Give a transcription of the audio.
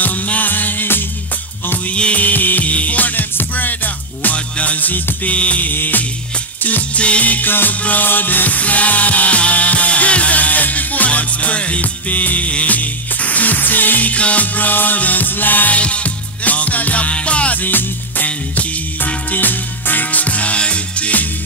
My, oh yeah. Before them spread. What does it pay to take a brother's life? What does it pay to take a brother's life? Organizing and cheating, exploiting.